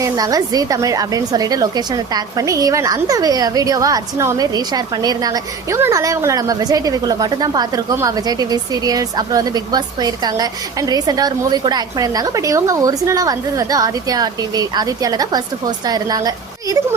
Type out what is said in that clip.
பண்ணியிருந்தாங்க. ஜீ தமிழ் அப்படின்னு சொல்லிட்டு லொகேஷனை டேக் பண்ணி ஈவன் அந்த வீடியோவை அர்ச்சனாவுமே ரீஷேர் பண்ணியிருந்தாங்க. இவ்வளோ நாளே இவங்களை நம்ம விஜய் டிவிக்குள்ள மட்டும் தான் பார்த்துருக்கோம். விஜய் டிவி சீரியல்ஸ், அப்புறம் வந்து பிக் பாஸ் போயிருக்காங்க. அண்ட் ரீசெண்டாக ஒரு மூவி கூட ஆக்ட் பண்ணியிருந்தாங்க. பட் இவங்க ஒரிஜினலாக வந்தது வந்து ஆதித்யா டிவி, ஆதித்யால தான் ஃபர்ஸ்ட் ஹோஸ்டாக இருந்தாங்க. இதுக்கு.